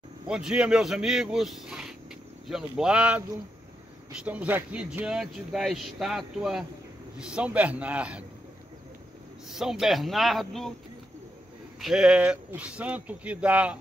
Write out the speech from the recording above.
Bom dia, meus amigos. Dia nublado. Estamos aqui diante da estátua de São Bernardo. São Bernardo é o santo que dá